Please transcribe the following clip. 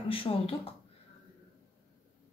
Yapmış olduk.